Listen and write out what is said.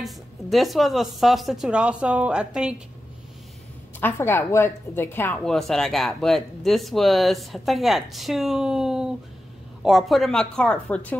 This was a substitute also. I think, I forgot what the count was that I got, but this was, I think I got two, or I put in my cart for 2.